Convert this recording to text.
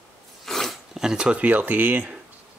And it's supposed to be LTE.